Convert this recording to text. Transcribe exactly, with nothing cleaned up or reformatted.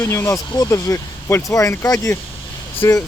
Сьогодні у нас в продажі Volkswagen Caddy.